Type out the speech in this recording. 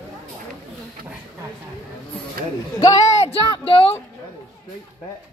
Go ahead, jump, dude. That is straight back.